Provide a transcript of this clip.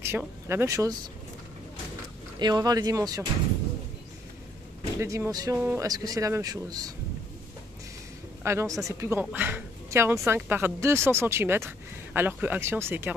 Action, la même chose. Et on va voir les dimensions. Les dimensions, est-ce que c'est la même chose? Ah non, ça c'est plus grand. 45 par 200 cm, alors que Action c'est 40.